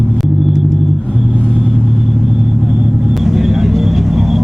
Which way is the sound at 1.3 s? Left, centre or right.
Left.